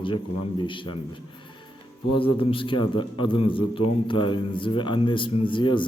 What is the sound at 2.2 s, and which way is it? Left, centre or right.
Speech, left.